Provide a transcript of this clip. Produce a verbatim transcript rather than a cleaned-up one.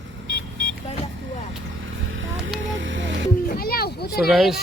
So guys.